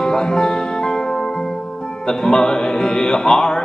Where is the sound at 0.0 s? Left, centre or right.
Centre.